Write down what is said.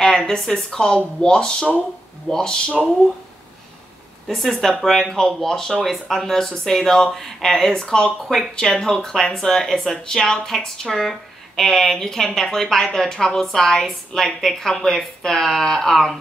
And this is called Washo. Washo? This is the brand called Washo. It's under Shiseido, and it's called Quick Gentle Cleanser. It's a gel texture, and you can definitely buy the travel size. Like they come with the